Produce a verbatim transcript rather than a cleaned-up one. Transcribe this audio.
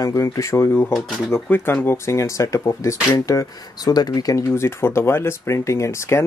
I'm going to show you how to do the quick unboxing and setup of this printer so that we can use it for the wireless printing and scanning.